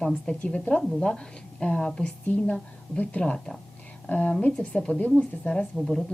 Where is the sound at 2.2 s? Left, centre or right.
Left.